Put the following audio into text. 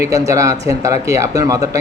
American যারা আছেন তারা কি আপনার মাদার টাং?